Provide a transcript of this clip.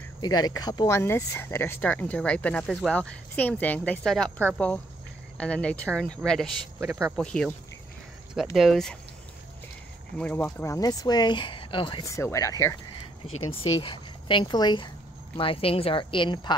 We got a couple on this that are starting to ripen up as well. Same thing, they start out purple and then they turn reddish with a purple hue. So we got those. I'm gonna walk around this way. Oh, it's so wet out here. As you can see, thankfully, my things are in pots.